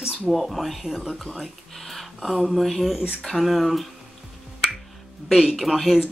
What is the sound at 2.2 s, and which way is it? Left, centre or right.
Speech, centre.